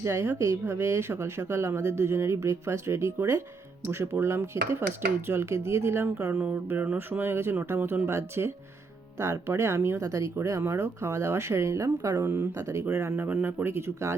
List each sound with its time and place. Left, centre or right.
0.0 s speech: right
3.9 s speech: right
10.0 s speech: right
13.1 s speech: right
13.7 s speech: right